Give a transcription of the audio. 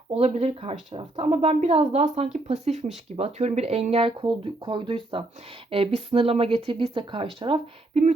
Olabilir karşı tarafta. Ama ben biraz daha sanki pasifmiş gibi, atıyorum bir engel koyduysa, bir sınırlama getirdiyse karşı taraf, bir